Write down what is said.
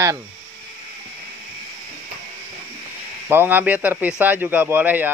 Mau ngambil terpisah juga boleh ya.